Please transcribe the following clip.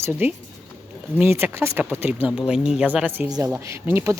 Сюди. Мені ця краска потрібна була? Ні, я зараз її взяла. Мені.